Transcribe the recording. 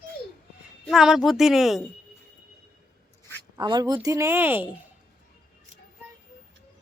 না, আমার বুদ্ধি নেই, আমার বুদ্ধি নেই।